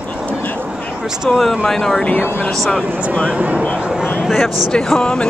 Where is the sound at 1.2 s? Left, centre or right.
Centre.